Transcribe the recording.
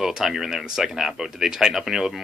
Little time you were in there in the second half, but did they tighten up on you a little bit